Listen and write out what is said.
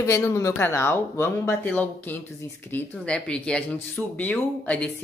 Inscrevendo no meu canal, vamos bater logo 500 inscritos, né? Porque a gente subiu, aí desceu.